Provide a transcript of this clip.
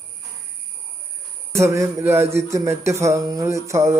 സമയം രാജ്യത്തെ മറ്റ് ഭാഗങ്ങളിൽ.